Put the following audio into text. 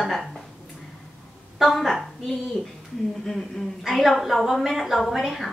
แบบ ต้องแบบรีบ อืมอืมอืม อันนี้เราก็ไม่ได้หา